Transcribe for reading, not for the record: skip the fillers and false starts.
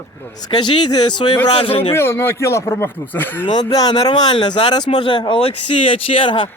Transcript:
Скажіть свої Ми це враження. Зробили, але Акела промахнувся. Ну да, нормально. Зараз може Олексія черга.